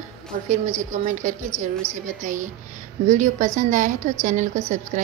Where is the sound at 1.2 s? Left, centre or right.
Right.